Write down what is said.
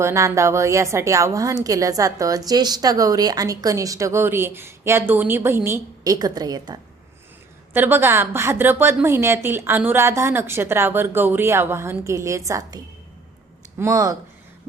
नांदावं यासाठी आवाहन केलं जातं. ज्येष्ठ गौरी आणि कनिष्ठ गौरी या दोन्ही बहिणी एकत्र येतात. तर बघा, भाद्रपद महिन्यातील अनुराधा नक्षत्रावर गौरी आवाहन केले जाते. मग.